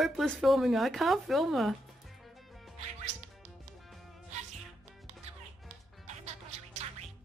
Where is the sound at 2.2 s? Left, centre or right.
Centre.